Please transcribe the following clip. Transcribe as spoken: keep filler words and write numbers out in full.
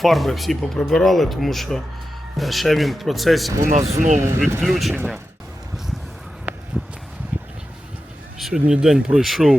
Фарби всі поприбирали, тому що ще він в процесі. У нас знову відключення. Сьогодні день пройшов.